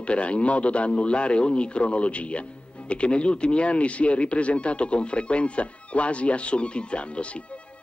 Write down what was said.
In modo da annullare ogni cronologia e che negli ultimi anni si è ripresentato con frequenza quasi assolutizzandosi.